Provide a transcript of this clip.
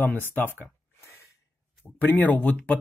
Главная ставка. К примеру, вот по